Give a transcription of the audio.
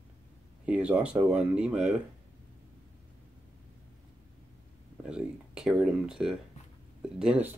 He is also on Nemo as he carried him to the dentist.